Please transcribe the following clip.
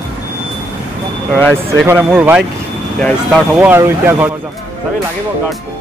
ৰাইজ, এইখনে মোৰ বাইক, এতিয়া ষ্টাৰ্ট হ'ব আৰু এতিয়া ঘৰ যাম। চাবি লাগিব গাৰ্ডটো।